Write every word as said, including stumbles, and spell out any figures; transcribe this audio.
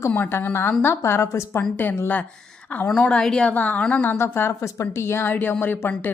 மாட்டாங்க. நான் தான் பேராஃப்ரைஸ் பண்ணிட்டேன்ல, அவனோட ஐடியா தான், ஆனால் நான் தான் பேராஃப்ரைஸ் பண்ணிட்டு என் ஐடியா மாதிரி பண்ணிட்டேன்.